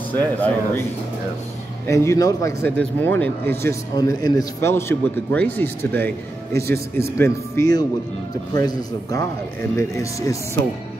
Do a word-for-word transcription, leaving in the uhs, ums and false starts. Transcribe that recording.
Said, I agree. Yes. And you notice, like I said this morning, it's just on the, in this fellowship with the Gracies today, it's just it's been filled with mm-hmm. the presence of God, and it, it's it's so.